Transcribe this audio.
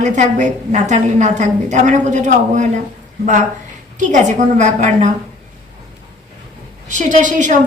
থাকবে, না থাকলে না থাকবে। তার মানে কোথাও অবহেলা বা ঠিক আছে কোনো ব্যাপার না, সেটা সেই।